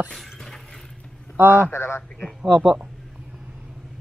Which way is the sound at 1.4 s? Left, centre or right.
Right.